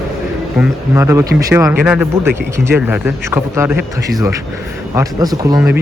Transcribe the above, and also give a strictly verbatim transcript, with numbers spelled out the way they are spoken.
Bun- Bunlarda bakayım bir şey var mı? Genelde buradaki ikinci ellerde şu kaputlarda hep taş izi var. Artık nasıl kullanılıyor.